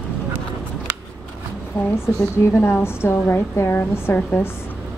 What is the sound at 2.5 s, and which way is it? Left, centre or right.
A woman's voice, left.